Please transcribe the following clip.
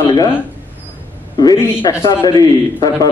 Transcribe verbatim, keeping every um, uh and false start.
గా very extraordinary.